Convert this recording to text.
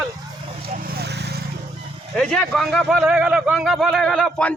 এই যে গঙ্গা ফল হয়ে গেল, গঙ্গা ফল হয়ে গেল।